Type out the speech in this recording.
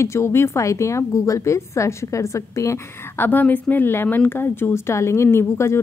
जो भी फ़ायदे हैं आप गूगल पे सर्च कर सकते हैं। अब हम इसमें लेमन का जूस डालेंगे, नींबू का जो।